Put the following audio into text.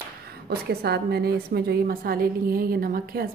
उसके साथ मैंने इसमें जो ये मसाले लिए हैं, ये नमक है।